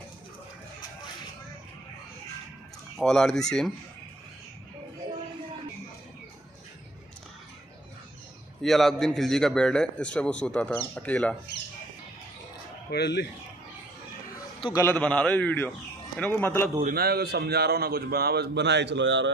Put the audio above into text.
All are the same. ये अलाउद्दीन खिलजी का bed है, इस पर वो सोता था अकेला। जल्दी तो गलत बना रहे हो वीडियो, इन्हें कोई मतलब थोड़ी ना है, अगर समझा रहा हूँ ना कुछ बना, बस बनाए चलो यार।